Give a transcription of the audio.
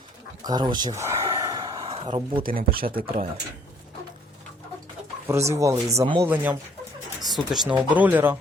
Коротше, роботи не початий край. Прозівали із замовленням суточного бройлера.